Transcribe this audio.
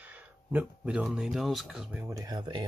Nope, we don't need those because we already have a